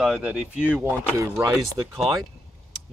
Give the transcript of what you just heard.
So that if you want to raise the kite,